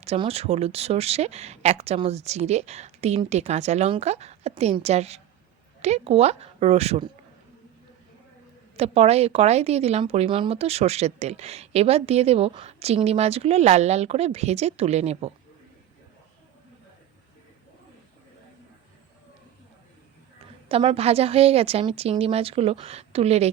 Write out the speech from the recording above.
চামচ হলুদ সর্ষে, 1 চামচ জিরে, 3টে কাঁচা লঙ্কা আর 3-4টে কোয়া রসুন। তো কড়াই দিয়ে দিলাম পরিমাণ মতো সর্ষের তেল। এবার দিয়ে দেব চিংড়ি মাছগুলো লাল লাল করে ভেজে তুলে নেব। তো আমার ভাজা হয়ে গেছে, আমি চিংড়ি মাছগুলো তুলে রেখে।